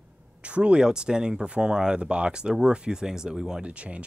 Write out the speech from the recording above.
Truly outstanding performer out of the box. There were a few things that we wanted to change.